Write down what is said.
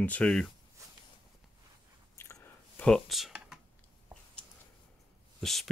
To put the